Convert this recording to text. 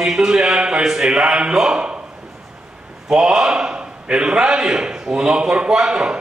Longitud de arco es el ángulo por el radio, 1 por 4.